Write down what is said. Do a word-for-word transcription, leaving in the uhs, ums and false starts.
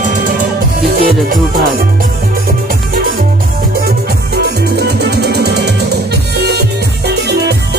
D J Radhu Bhag.